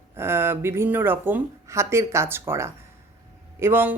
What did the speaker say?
বিভিন্ন রকম হাতের কাজ করা এবং।